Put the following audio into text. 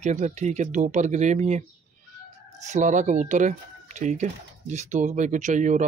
के अंदर, ठीक है। दो पर ग्रे भी हैं, सलारा कबूतर है, ठीक है। जिस दोस्त भाई को चाहिए और।